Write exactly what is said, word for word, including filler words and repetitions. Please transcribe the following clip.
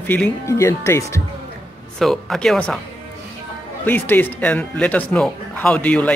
Feeling, Indian taste. So Akiyama-san, please taste and let us know how do you like.